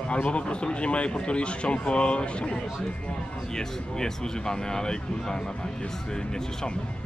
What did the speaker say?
Albo po prostu ludzie nie mają kultury i szczą po ścianie. Jest używany, ale kurwa na bank jest nieczyszczony.